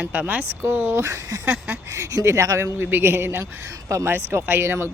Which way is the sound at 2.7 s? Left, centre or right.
Right.